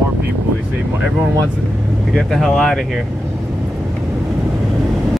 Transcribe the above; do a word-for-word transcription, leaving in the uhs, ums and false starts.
More people, you see, more, everyone wants to get the hell out of here.